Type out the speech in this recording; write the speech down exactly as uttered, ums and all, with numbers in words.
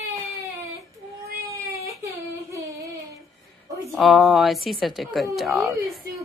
Oh, is he such a good dog?